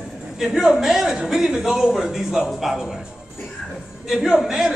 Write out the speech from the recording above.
If you're a manager, we didn't even go over these levels, by the way. If you're a manager,